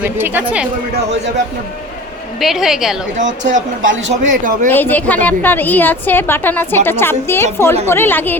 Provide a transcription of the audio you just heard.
ঠিক আছে? এটা হয়ে যাবে আপনার বেড হয়ে গেল। এটা হচ্ছে আপনার বালিশ হবে, এটা হবে এই যে এখানে আপনার ই আছে, বাটন আছে, এটা চাপ দিয়ে ফোল্ড করে লাগিয়ে।